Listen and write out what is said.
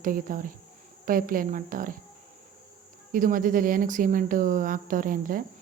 ತೆಗಿತಾವ್ರೆ, pipe line ಮಾಡ್ತಾವ್ರೆ. ಇದು ಮಧ್ಯದಲ್ಲಿ ಏನಕ್ಕೆ ಸಿಮೆಂಟು ಹಾಕ್ತವ್ರೆ ಅಂದರೆ.